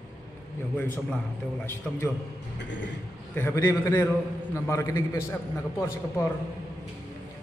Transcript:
Ïa uwei u samla te u la shitom jur. Te haba ïadei bad kane ruh namar kine ki BSF na ka por sha ka por.